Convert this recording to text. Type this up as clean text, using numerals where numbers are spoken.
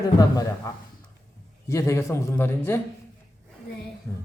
된단 말이야. 아, 이해 되겠어? 무슨 말인지? 네.